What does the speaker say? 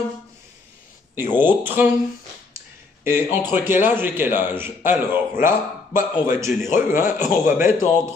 et autres. Et entre quel âge et quel âge? Alors là, bah, on va être généreux, hein, on va mettre entre